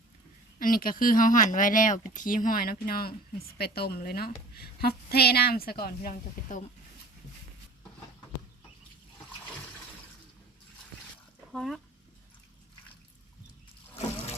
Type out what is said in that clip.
อันนี้ก็คือเฮาหั่นไว้แล้วเป็นทีมหอยเนาะพี่น้องมันสิไปต้มเลยเนาะเฮาเทน้ำซะก่อนพี่น้องจะไปต้ม พอละ